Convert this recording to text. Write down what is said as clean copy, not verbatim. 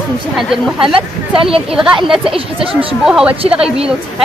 الامتحان ديال المحاماة. ثانيا إلغاء النتائج حيتاش مشبوهة، وهادشي اللي غيبينوا.